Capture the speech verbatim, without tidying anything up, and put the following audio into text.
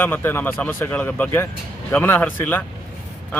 ಮತ್ತು ನಮ್ಮ ಸಮಸ್ಯೆಗಳ ಬಗ್ಗೆ ಗಮನ ಹರಿಸಿಲ್ಲ.